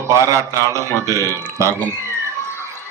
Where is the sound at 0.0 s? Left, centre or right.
Right.